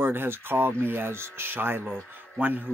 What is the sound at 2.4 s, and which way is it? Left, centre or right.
Speech, right.